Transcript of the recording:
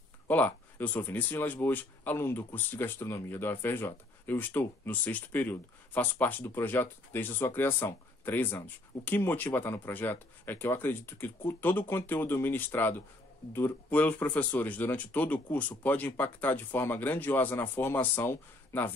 Olá, eu sou Vinícius Vilas Boas, aluno do curso de Gastronomia da UFRJ. Eu estou no sexto período. Faço parte do projeto desde a sua criação, 3 anos. O que me motiva a estar no projeto é que eu acredito que todo o conteúdo ministrado pelos professores durante todo o curso pode impactar de forma grandiosa na formação, na